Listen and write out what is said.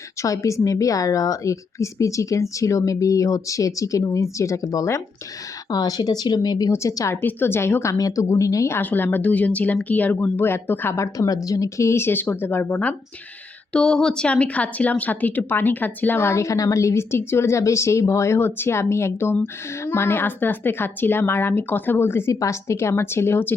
6 piece maybe. আর crispy chicken ছিল maybe হচ্ছে chicken wings যেটাকে বলে, সেটা ছিল মেবি হচ্ছে 4 পিস। তো যাই হোক, আমি এত গুনি নেই, আসলে আমরা দুইজন ছিলাম, কি আর গুনবো, এত খাবার তো আমরা দুজনে খেয়েই শেষ করতে পারবো না। তো হচ্ছে আমি খাচ্ছিলাম, সাথে একটু পানি খাচ্ছিলাম, আর এখানে আমার লিপস্টিক চলে যাবে সেই ভয় হচ্ছে আমি একদম মানে আস্তে আস্তে খাচ্ছিলাম। আর আমি কথা বলতেছি, পাশ থেকে আমার ছেলে হচ্ছে।